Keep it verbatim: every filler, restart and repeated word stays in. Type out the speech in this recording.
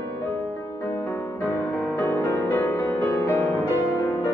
(no speech)